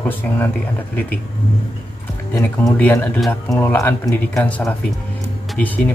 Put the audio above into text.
Fokus yang nanti Anda teliti. Dan kemudian adalah pengelolaan pendidikan salafi. Di sini.